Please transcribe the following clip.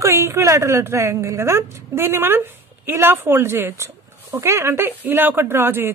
ఒక equilateral triangle కదా, దీన్ని మనం ఇలా ఫోల్డ్ చేయొచ్చు. ఓకే, అంటే ఇలా ఒక డ్రా చేయొచ్చు.